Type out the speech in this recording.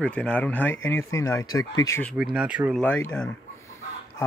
Everything. I don't hide anything. I take pictures with natural light and